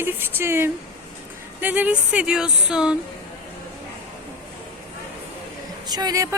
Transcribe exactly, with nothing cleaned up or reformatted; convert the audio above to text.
Elifciğim, neler hissediyorsun? Şöyle yapabilir.